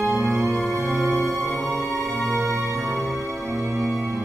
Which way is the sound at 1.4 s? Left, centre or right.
Centre.